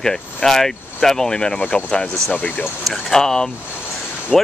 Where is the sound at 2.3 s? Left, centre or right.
Left.